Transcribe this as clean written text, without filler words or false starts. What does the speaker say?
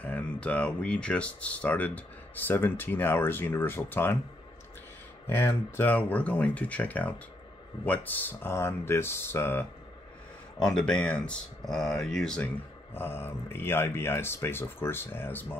And we just started 17 hours Universal Time. And we're going to check out what's on this, on the bands using EIBI space, of course, as